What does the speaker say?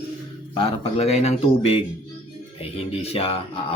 Para paglagay ng tubig ay hindi siya.